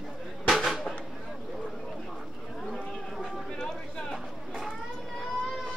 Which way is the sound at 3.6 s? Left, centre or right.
Left.